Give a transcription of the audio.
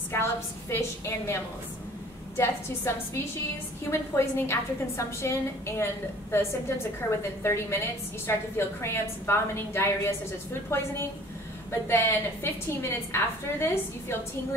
Scallops, fish, and mammals. Death to some species, human poisoning after consumption, and the symptoms occur within 30 minutes. You start to feel cramps, vomiting, diarrhea, such as food poisoning. But then 15 minutes after this, you feel tingling.